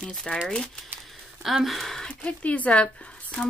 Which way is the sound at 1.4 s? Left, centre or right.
Centre.